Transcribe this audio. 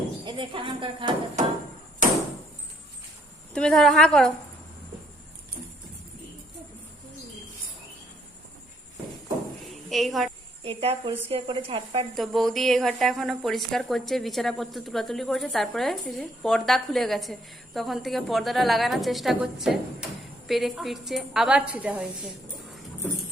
এদের কেমন করে খাওয়াতে খাও। তুমি ধরো, হাঁ করো। এই ঘর এটা পরিষ্কার করে ঝাটপাট। তো বৌদি এই ঘরটা এখনো পরিষ্কার করছে, বিছানাপত্র তুলাতুলি করছে। তারপরে এই যে পর্দা খুলে গেছে, তখন থেকে পর্দাটা লাগানোর চেষ্টা করছে, পেরেক পিটছে, আবার ছিটা হয়েছে।